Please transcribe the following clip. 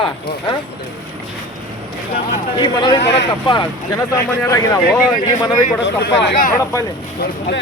ಈ ಮನವಿ ಕೊಡೋದ್ ತಪ್ಪ? ಜನಸಾಮಾನ್ಯರಾಗಿ ನಾವು ಈ ಮನವಿ ಕೊಡೋದ್ ತಪ್ಪ? ನೋಡಪ್ಪ ಇಲ್ಲಿ.